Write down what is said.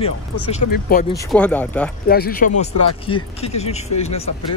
Vocês também podem discordar, tá? E a gente vai mostrar aqui o que que a gente fez nessa preta.